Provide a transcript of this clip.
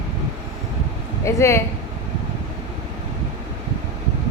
এই যে।